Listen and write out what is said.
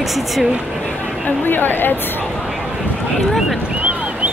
62, and we are at 11.